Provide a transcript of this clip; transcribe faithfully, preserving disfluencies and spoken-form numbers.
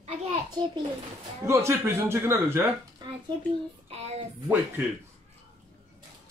I get chippies. You got chippies and chicken nuggets, yeah? Uh, chippies and Wicked.